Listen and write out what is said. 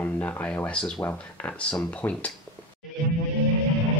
iOS as well at some point.